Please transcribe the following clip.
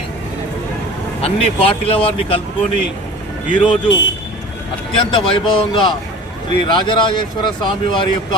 అన్ని పార్టీల వారిని కలుపుకొని ఈరోజు అత్యంత వైభవంగా శ్రీ రాజరాజేశ్వర స్వామి వారి యొక్క.